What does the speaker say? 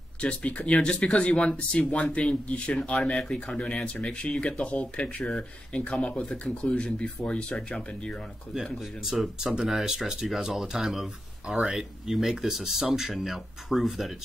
Just because you want to see one thing, you shouldn't automatically come to an answer. Make sure you get the whole picture and come up with a conclusion before you start jumping to your own conclusions. So something I stress to you guys all the time of, all right, you make this assumption, now prove that it's